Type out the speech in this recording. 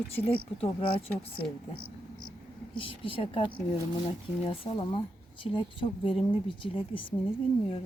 Bu çilek bu toprağı çok sevdi. Hiçbir şey katmıyorum buna kimyasal ama çilek çok verimli bir çilek, ismini bilmiyorum.